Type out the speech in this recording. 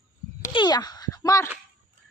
ଇୟା, ମାର।